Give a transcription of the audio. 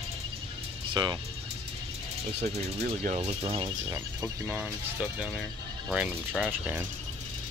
So, looks like we really gotta look around. There's some Pokemon stuff down there. Random trash can.